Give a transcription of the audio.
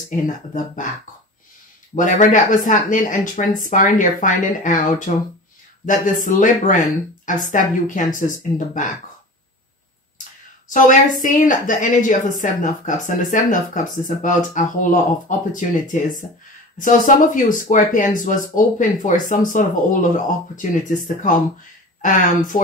In the back. Whatever that was happening and transpiring, they're finding out that this Libran have stabbed you Cancers in the back. So we're seeing the energy of the Seven of Cups, and the Seven of Cups is about a whole lot of opportunities. So some of you Scorpions was open for some sort of a whole lot of opportunities to come for.